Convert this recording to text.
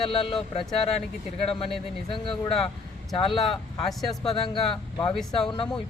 ప్రచారానికి తిరగడం అనేది నిజంగా కూడా చాలా హాస్యాస్పదంగా భావిస్తూ ఉన్నాము.